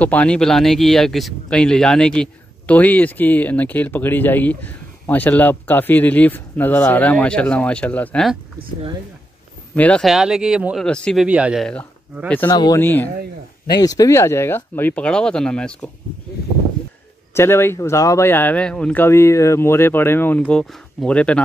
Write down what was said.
तो पानी पिलाने की या किस कहीं ले जाने की, तो ही इसकी नकेल पकड़ी जाएगी। माशाल्लाह काफ़ी रिलीफ नज़र आ रहा है माशाल्लाह माशाल्लाह से। हैं, मेरा ख्याल है कि ये रस्सी पे भी आ जाएगा, इतना वो नहीं है। नहीं, इस पे भी आ जाएगा, अभी पकड़ा हुआ था ना मैं इसको। चले भाई, उसामा भाई आए हुए हैं, उनका भी मोरे पड़े हुए, उनको मोरे पहना।